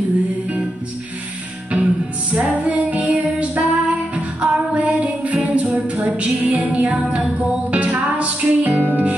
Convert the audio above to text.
Is. 7 years back, our wedding friends were pudgy and young, a gold tie straightened.